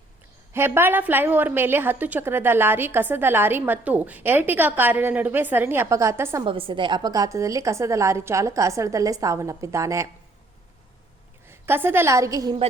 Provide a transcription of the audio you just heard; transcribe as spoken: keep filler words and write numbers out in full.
Hebbal flyover ಮೇಲೆ ಹತ್ತು ಚಕ್ರದ ಲಾರಿ, ಕಸದ ಲಾರಿ ಮತ್ತು ಎರ್ಟಿಗಾ ಕಾರಿನ ನಡುವೆ ಸರಣಿ ಅಪಘಾತ ಸಂಭವಿಸಿದೆ. ಅಪಘಾತದಲ್ಲಿ ಕಸದ ಲಾರಿ ಚಾಲಕ ಸ್ಥಳದಲ್ಲೇ ಸಾವನ್ನಪ್ಪಿದ್ದಾನೆ. ಕಸದ ಲಾರಿಗೆ ಹಿಂಬದಿ.